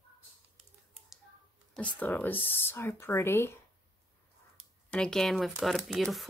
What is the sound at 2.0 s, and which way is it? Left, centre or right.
Speech, left.